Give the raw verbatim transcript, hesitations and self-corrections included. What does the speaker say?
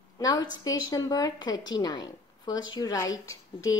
Now it's page number thirty-nine. First you write date.